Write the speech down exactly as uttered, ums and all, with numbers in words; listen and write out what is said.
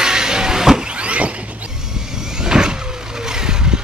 (no speech)